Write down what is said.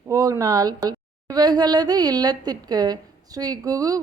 ஓர் நாள் இவர்களது இல்லத்திற்கு ஸ்ரீ குரு.